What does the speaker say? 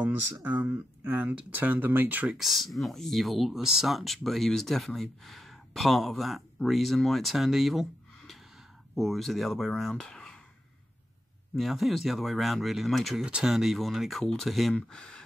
And turned the Matrix, not evil as such, but he was definitely part of that reason why it turned evil. Or was it the other way around? Yeah, I think it was the other way around, really. The Matrix turned evil and then it called to him.